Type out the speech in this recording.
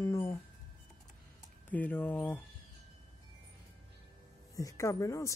No, pero escape, ¿no?